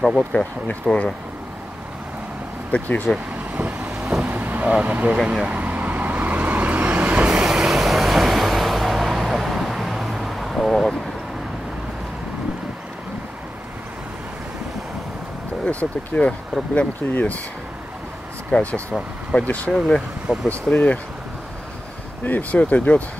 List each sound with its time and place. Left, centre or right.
0.0 s speech: centre
0.8 s speech: centre
2.7 s speech: left
3.5 s vehicle: right
4.0 s vehicle: centre
4.3 s vehicle: right
5.2 s speech: centre
5.5 s vehicle: right
7.4 s vehicle: centre
15.6 s speech: left
18.5 s speech: left
22.2 s speech: left